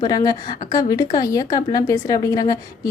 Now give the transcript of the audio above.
போகிறாங்க. அக்கா விடுக்கா, ஏக்கா அப்படிலாம் பேசுகிற அப்படிங்கிறாங்க. நீ